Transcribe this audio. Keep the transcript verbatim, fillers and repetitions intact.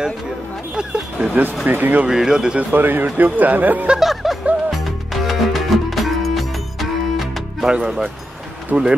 You're just making a video. This is for a YouTube channel. Bye bye bye. तू ले।